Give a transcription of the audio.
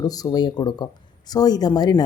சுவையை கொடுக்கும். ஸோ இதை மாதிரி.